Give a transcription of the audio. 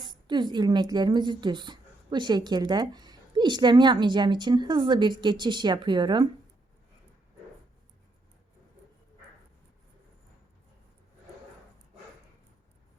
Düz ilmeklerimizi düz. Bu şekilde bir işlem yapmayacağım için hızlı bir geçiş yapıyorum.